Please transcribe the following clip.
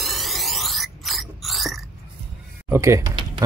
Oke.